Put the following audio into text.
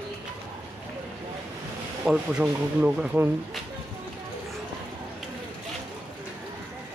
অল্প সংখ্যক লোক এখন।